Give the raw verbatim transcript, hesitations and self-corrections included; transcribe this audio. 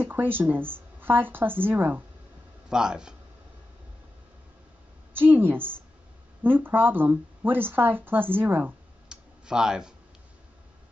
Equation is five plus zero. Five. Genius. New problem, what is five plus zero? Five.